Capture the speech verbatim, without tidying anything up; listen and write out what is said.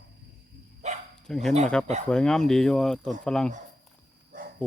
จังเห็นนะครับก็สวยงามดีอยู่ต้นฝรั่ง